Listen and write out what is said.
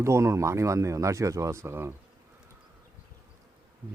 도 오늘 많이 왔네요. 날씨가 좋아서.